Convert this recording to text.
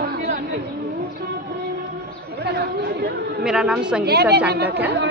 मेरा नाम संगीता चांडक है।